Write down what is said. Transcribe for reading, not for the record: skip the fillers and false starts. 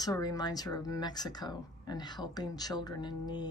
Also reminds her of Mexico and helping children in need.